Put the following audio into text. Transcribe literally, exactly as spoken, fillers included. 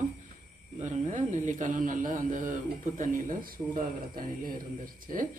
பாருங்க, நெல்லிக்காயெலாம் நல்லா அந்த உப்பு தண்ணியில் சூடாகிற தண்ணியில் இருந்துருச்சு.